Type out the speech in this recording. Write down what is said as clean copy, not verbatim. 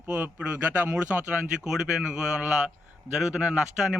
ఇప్పుడు గత 3 సంవత్సరాల నుంచి కోడిపేను వల్ల జరుగుతున్న నష్టాన్ని.